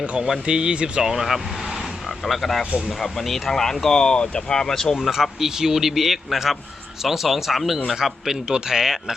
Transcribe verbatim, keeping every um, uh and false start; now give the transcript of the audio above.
ของวันที่ ยี่สิบสอง นะครับ อ่ากรกฎาคมนะครับ วันนี้ทางร้านก็จะพามาชมนะครับ EQ DBX นะครับ สองสองสามหนึ่ง นะครับ เป็นตัวแท้นะ